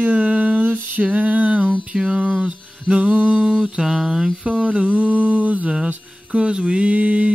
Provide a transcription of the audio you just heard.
Are the champions, no time for losers, 'cause we.